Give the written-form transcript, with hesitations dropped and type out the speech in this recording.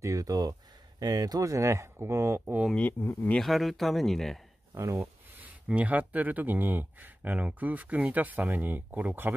ていうと、当時ね、ここを見張るためにね、見張ってる時に、空腹満たすために、これを壁